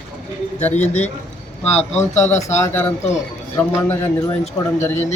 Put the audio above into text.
జరిగింది. మా కౌన్సిలర్ల సహకారంతో బ్రహ్మాండంగా నిర్వహించుకోవడం జరిగింది.